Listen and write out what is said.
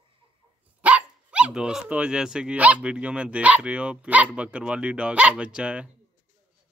दोस्तों जैसे कि आप वीडियो में देख रहे हो, प्योर बकरवाली डॉग का बच्चा है।